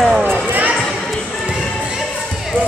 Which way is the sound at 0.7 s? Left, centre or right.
Centre.